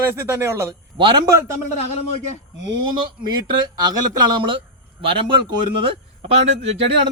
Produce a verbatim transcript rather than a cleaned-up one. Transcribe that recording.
പ്രദേശത്തിൽ തന്നെയുള്ളത്. വരമ്പുകൾ തമ്മിലുള്ള അകലം നോക്കിയാൽ മൂന്ന് മീറ്റർ അകലത്തിലാണ് നമ്മൾ വരമ്പുകൾ കോരുന്നത്. അപ്പൊ അതുകൊണ്ട് ചെടി.